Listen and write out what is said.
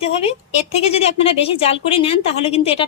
হবে। এর থেকে যদি আপনারা বেশি জাল করে নেন তাহলে কিন্তু এটা